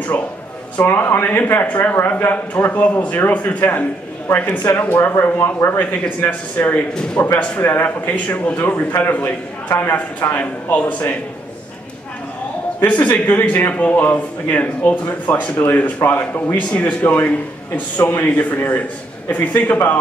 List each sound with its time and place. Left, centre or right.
0.8 s a man's voice: left
2.8 s a man's voice: left
7.2 s a man's voice: left
8.0 s a man's voice: left
12.8 s a man's voice: left
13.7 s a man's voice: left